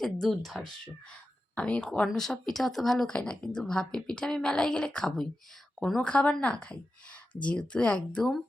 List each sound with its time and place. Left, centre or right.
0.0 s speech: centre
1.5 s speech: centre
2.1 s a woman's voice: centre
6.1 s a woman's voice: centre